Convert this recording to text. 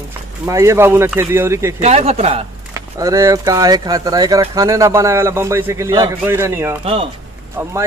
माइये बाबू ना खेदी औरी के खेदी। काहे खतरा? अरे काहे खतरा, एकरा खाने ना बनावे वाला बम्बई से के लिया के गई रहनी है। हां। अब माई।